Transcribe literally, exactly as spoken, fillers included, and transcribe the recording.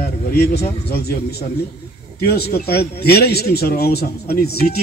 गरिएको छ जलजीवन मिसनले। त्यसको तहत धेरै स्किम्सहरू आउँछ अनि जिटी।